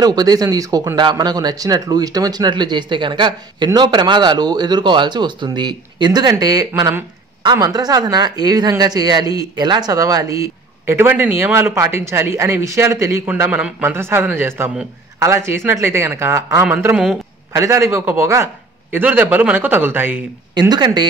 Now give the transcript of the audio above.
ఉపదేశం తీసుకోకుండా మనకు నచ్చినట్లు ఇష్టం వచ్చినట్లు చేస్తే కనుక ఎన్నో ప్రమాదాలు ఎదుర్కోవాల్సి వస్తుంది. ఎందుకంటే మనం ఆ మంత్ర సాధన ఏ విధంగా చేయాలి, ఎలా చదవాలి, ఎటువంటి నియమాలు పాటించాలి అనే విషయాలు తెలియకుండా మనం మంత్ర సాధన చేస్తాము. అలా చేసినట్లయితే కనుక ఆ మంత్రము ఫలితాలు ఇవ్వకపోగా ఎదురు దెబ్బలు మనకు తగులుతాయి. ఎందుకంటే